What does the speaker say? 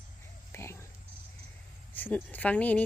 แปลง ฝั่งนี้นี่